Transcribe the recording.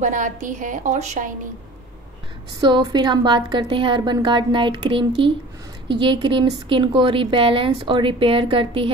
बनाती है और शाइनी। फिर हम बात करते हैं urban guard night cream की। ये क्रीम स्किन को रीबैलेंस और रिपेयर करती है।